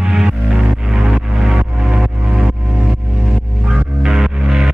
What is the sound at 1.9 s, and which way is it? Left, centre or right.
Music, right.